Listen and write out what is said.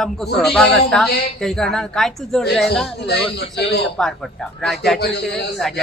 आमकां सहभाग आसता, तेजे कारणान कांयच जड जायना, वेवस्थीत सगळें पार पडटा. राज्याचे ते.